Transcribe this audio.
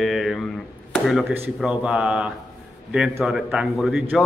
Quello che si prova dentro al rettangolo di gioco.